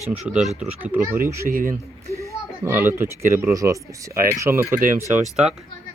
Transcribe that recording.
Що навіть трошки прогорівший він. Ну, але то тільки ребро жорсткості. А якщо ми подивимося ось так,